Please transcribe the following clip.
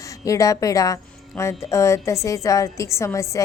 इडापिडा तसेच आर्थिक समस्या.